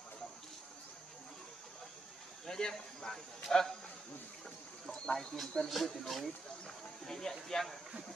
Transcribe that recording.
ដៃគៀនកិនមួយទៅលុយ នេះយ៉ាង។